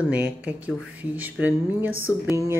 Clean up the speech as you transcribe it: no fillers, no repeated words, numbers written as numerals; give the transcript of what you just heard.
Boneca que eu fiz para minha sobrinha.